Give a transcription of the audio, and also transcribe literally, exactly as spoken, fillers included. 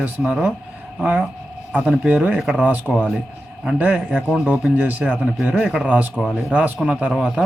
చేస్తున్నారో అతని పేరు ఇక్కడ రాసుకోవాలి. అంటే అకౌంట్ ఓపెన్ చేసే అతని పేరు ఇక్కడ రాసుకోవాలి. రాసుకున్న తర్వాత.